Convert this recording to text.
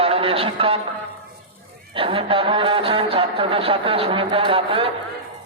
মাননীয় শিক্ষক সুমিত বাবু রয়েছেন ছাত্রদের সাথে। সুমিত বাবুর হাতে।